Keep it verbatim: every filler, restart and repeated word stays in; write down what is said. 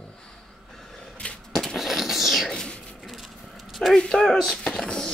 Ei taas.